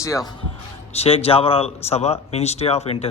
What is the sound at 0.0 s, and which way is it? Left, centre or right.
Speech, centre.